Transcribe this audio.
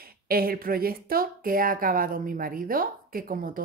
Es el proyecto que ha acabado mi marido, que como